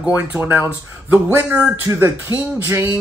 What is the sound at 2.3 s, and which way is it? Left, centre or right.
Speech, left.